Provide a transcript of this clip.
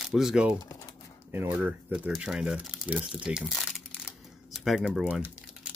We'll just go in order that they're trying to get us to take them. So pack number one.